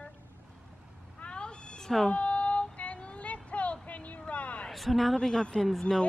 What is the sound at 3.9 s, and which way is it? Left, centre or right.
Vehicle, left.